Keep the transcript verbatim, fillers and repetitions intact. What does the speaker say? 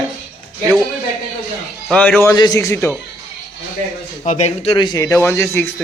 হ্যাঁ, এটা one zero সিক্সই তো। হ্যাঁ, ব্যাগ তো রয়েছে, এটা one zero six.